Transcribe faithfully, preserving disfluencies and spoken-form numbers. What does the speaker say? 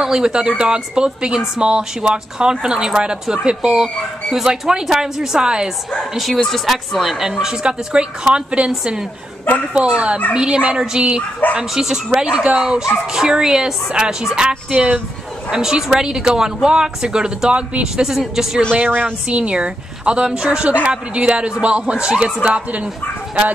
With other dogs, both big and small. She walked confidently right up to a pit bull who's like twenty times her size, and she was just excellent. And she's got this great confidence and wonderful uh, medium energy. Um, she's just ready to go. She's curious. Uh, she's active. Um, she's ready to go on walks or go to the dog beach. This isn't just your lay around senior, although I'm sure she'll be happy to do that as well once she gets adopted and uh,